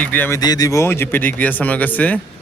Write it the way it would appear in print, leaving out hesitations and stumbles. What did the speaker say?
Pedigree আমি দিয়ে দিব, যে পেডিগ্রি আছে আমার কাছে।